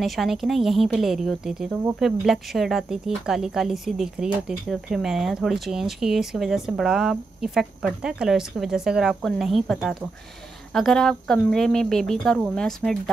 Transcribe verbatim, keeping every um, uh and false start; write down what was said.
शाने की ना यहीं पे ले रही होती थी, तो वो फिर ब्लैक शेड आती थी, काली काली सी दिख रही होती थी। तो फिर मैंने ना थोड़ी चेंज की, इसकी वजह से बड़ा इफ़ेक्ट पड़ता है कलर्स की वजह से, अगर आपको नहीं पता तो। अगर आप कमरे में बेबी का रूम है उसमें।